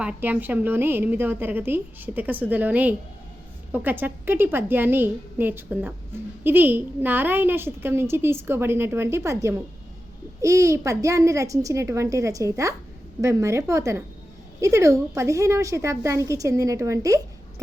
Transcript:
పాఠ్యాంశంలోనే 8వ తరగతి శతకసుధలోనే ఒక చక్కటి పద్యాన్ని నేర్చుకుందాం. ఇది నారాయణ శతకం నుంచి తీసుకోబడినటువంటి పద్యము. ఈ పద్యాన్ని రచించినటువంటి రచయిత బెమ్మర పోతన. ఇతడు 15వ శతాబ్దానికి చెందినటువంటి